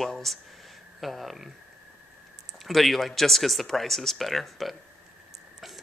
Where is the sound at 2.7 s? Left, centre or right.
Centre.